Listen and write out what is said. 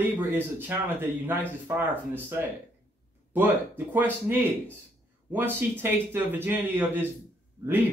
Libra is a challenge that unites his fire from the Sag. But the question is, once she takes the virginity of this Libra,